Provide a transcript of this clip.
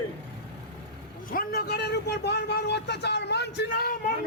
স্বর্ণকারের উপর বারবার অত্যাচার মানছি না।